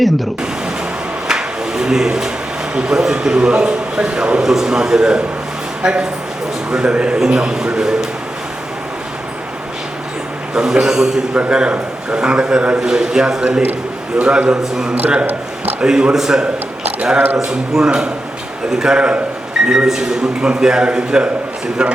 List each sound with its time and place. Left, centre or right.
1.3 s a sound: centre
2.7 s a man's voice: centre
10.5 s a man's voice: centre